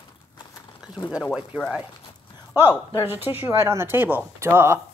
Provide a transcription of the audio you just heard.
Because we got to wipe your eye. Oh, there's a tissue right on the table. Duh.